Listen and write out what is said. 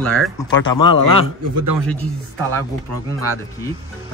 No porta-mala lá? Eu vou dar um jeito de instalar a GoPro em algum lado aqui.